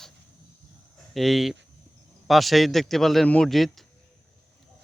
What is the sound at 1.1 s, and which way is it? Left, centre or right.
A man's voice, centre.